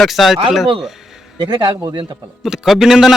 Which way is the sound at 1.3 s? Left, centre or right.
Right.